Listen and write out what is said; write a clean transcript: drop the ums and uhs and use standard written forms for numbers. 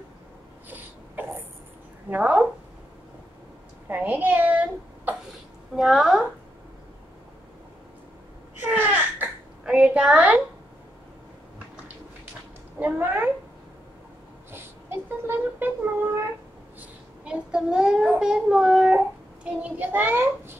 No? Try again. No? Are you done? No more? Just a little bit more. Just a little bit more. Can you do that?